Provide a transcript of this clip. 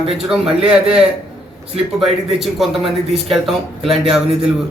పంపించడం, మళ్ళీ అదే స్లిప్ బయటికి తెచ్చి కొంతమంది తీసుకెళ్తాం. ఇలాంటి అవినీతులు.